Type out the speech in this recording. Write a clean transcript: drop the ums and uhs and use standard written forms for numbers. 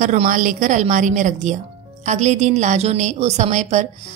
रुमाल लेकर अलमारी में रख दिया। अगले दिन लाजो ने उस समय पर।